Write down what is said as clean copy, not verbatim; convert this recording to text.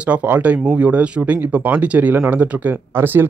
Of all time மூவியோட shooting இப்போ பாண்டிச்சேரியில நடந்துட்டு இருக்கு. அரசியல்.